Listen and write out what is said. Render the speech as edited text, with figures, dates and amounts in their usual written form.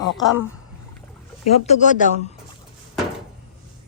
Oh, come. You have to go down.